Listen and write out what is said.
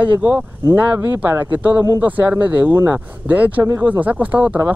Llegó Navi para que todo el mundo se arme de una. De hecho, amigos, nos ha costado trabajo.